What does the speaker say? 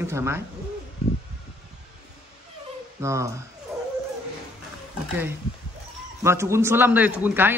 Thoải mái. Rồi. Ok. Và chú cún số 5 đây, chú cún cái.